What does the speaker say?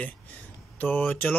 तो चलो।